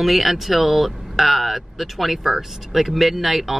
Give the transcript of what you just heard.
Only until the 21st, like midnight on